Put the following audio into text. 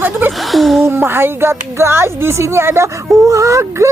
Itu guys. Oh my god guys, di sini ada, wah guys.